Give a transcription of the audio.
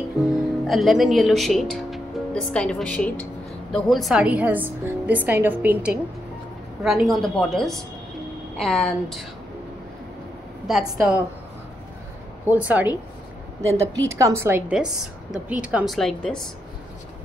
A lemon yellow shade, this kind of a shade. The whole sari has this kind of painting running on the borders, and that's the whole sari. Then the pleat comes like this. The pleat comes like this.